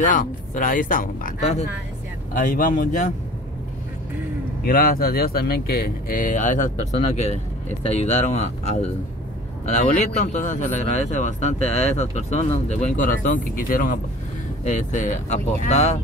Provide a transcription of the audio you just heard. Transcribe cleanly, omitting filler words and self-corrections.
Cuidado, pero ahí estamos. Entonces, Ajá, es cierto. Ahí vamos ya. Gracias a Dios también que a esas personas que ayudaron al abuelito, entonces se le agradece bastante a esas personas de buen corazón que quisieron aportar.